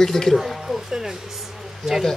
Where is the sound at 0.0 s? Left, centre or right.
Centre.